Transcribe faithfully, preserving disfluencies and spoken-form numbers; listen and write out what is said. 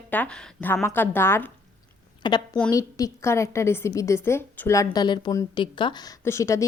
একটা ধামাকাদার একটা পনির টিক্কার একটা রেসিপি দিয়েছে, ছোলার ডালের পনির টিক্কা। তো সেটা দিয়ে।